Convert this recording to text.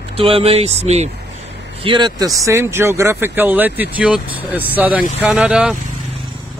To amaze me. Here at the same geographical latitude as southern Canada,